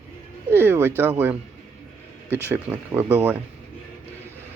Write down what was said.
І витягуємо підшипник, вибиваємо.